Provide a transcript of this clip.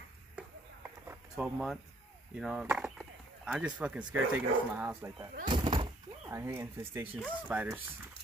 12 month, you know, I'm just fucking scared taking it from my house like that. I hate infestations of spiders.